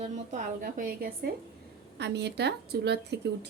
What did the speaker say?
মতো আলগা হয়ে গেছে। আমি এটা চুলার থেকে উঠিয়ে।